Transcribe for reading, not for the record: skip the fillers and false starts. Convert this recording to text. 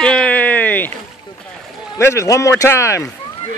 Yay! Elizabeth, one more time.